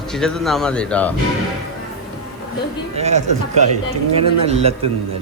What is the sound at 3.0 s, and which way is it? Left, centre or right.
Speech, right.